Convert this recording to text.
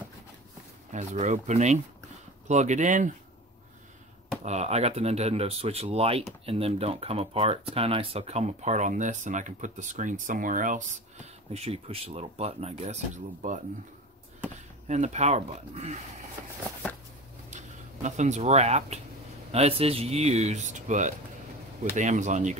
As we're opening, plug it in. I got the Nintendo Switch Lite, and them don't come apart. It's kind of nice they'll come apart on this, and I can put the screen somewhere else. Make sure you push the little button, I guess. There's a little button. And the power button. Nothing's wrapped. Now this is used, but with Amazon you can